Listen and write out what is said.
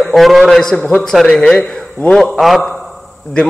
और ऐसे बहुत सारे हैं, वो आप।